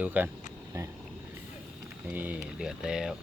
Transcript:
ดูกัน นี่เดือดแล้ว